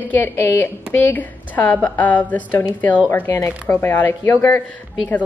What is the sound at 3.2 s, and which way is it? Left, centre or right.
Speech, left.